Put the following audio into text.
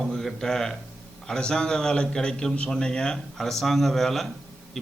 உங்ககிட்ட அரசாங்க வேலை கிடைக்கும்னு சொன்னீங்க. அரசாங்க வேலை.